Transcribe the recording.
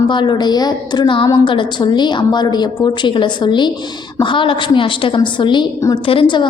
அம்பாளுடைய திருநாமங்களை சொல்லி, அம்பாளுடைய போற்றிகளை சொல்லி, மகாலட்சுமி அஷ்டகம் சொல்லி, தெரிஞ்சவங்க.